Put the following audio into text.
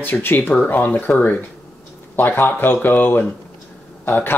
Are cheaper on the Keurig, like hot cocoa and